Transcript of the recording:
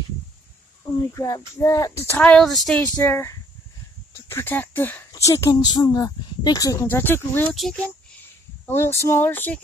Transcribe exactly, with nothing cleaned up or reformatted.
Let me grab that. The tile that stays there to protect the chickens from the big chickens. I took a little chicken, a little smaller chicken.